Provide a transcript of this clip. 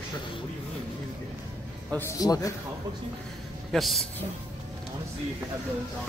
What do you mean? Let's look. Comic books here? Yes. I want to see if they have the.